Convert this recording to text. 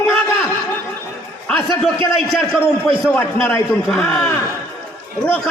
मागा. असं डोक्याला विचार करून पैसे वाटणार आहे तुमचं म्हणावं. रोख.